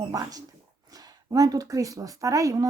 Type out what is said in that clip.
Бачите. У мене тут крісло старе, і воно.